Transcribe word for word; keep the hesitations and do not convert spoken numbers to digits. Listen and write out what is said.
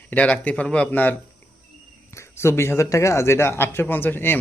এটা রাখতে পারবো আপনার চব্বিশ হাজার টাকা। আর যেটা আটশো পঞ্চাশ এম।